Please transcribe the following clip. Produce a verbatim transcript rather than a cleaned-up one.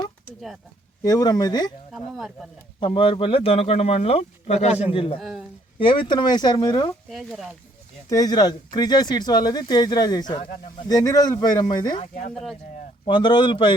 సుజాత. ఏ ఊరమ్మ ఇది? కమ్మవారిపల్లె. కంబారిపల్లి, దొనకొండ మండలం, ప్రకాశం జిల్లా. ఏ విత్తనం వేశారు మీరు? తేజరాజు. తేజ్రాజ్. క్రిజా సీడ్స్ వాళ్ళది తేజ్రాజ్ వేశారు. ఇది ఎన్ని రోజులు పైరమ్మా ఇది? వంద రోజులు. వంద రోజుల పైరు.